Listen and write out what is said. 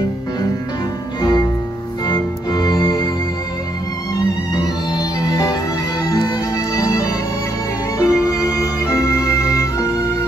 (no speech)